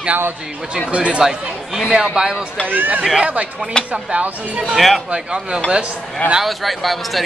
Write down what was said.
Technology, which included like email Bible studies. I think we had like 20 some thousand like on the list. And I was writing Bible study.